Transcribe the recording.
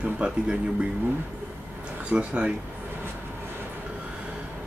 Keempat tiganya bingung, selesai.